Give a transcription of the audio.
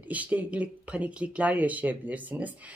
İşle ilgili paniklikler yaşayabilirsiniz.